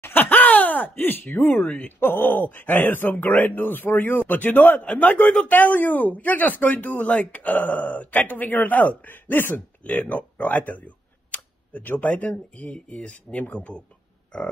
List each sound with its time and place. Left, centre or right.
0.0 s speech: left
12.7 s speech: left